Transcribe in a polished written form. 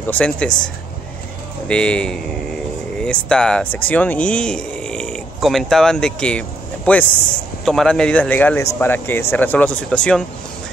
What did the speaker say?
Docentes de esta sección y comentaban de que pues tomarán medidas legales para que se resuelva su situación.